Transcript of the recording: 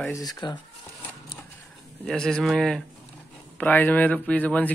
Price इसका, जैसे इसमें प्राइस में ₹1।